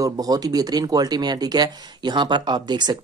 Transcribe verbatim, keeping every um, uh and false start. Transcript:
और बहुत ही बेहतरीन क्वालिटी में है, ठीक है। यहाँ पर आप देख सकते।